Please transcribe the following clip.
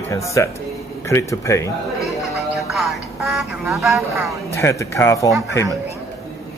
You can set click to pay. Tap the card for payment.